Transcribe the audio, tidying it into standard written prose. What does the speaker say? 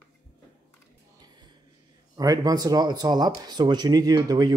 All right, once it's all up, so what you need to do, the way you